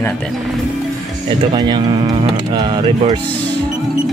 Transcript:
Natin. Ito kanyang reverse.